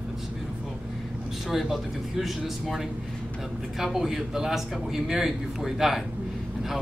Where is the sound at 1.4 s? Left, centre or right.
Centre.